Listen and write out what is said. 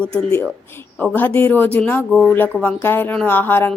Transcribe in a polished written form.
ఉగాది రోజున గోవులకు వంకాయలను ఆహారంగా.